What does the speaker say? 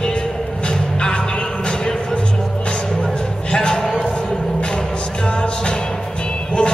I ain't here for trouble, so have no fear. One scotch.